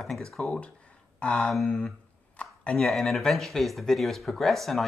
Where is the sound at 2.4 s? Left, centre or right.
Centre.